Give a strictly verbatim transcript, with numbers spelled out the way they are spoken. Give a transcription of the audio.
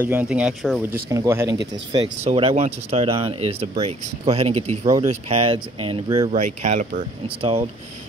You anything extra? We're just gonna go ahead and get this fixed. So what I want to start on is the brakes. Go ahead and get these rotors, pads, and rear right caliper installed.